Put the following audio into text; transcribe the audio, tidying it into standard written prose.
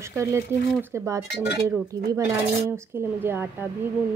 कर लेती हूँ। उसके बाद फिर मुझे रोटी भी बनानी है, उसके लिए मुझे आटा भी गूंदना।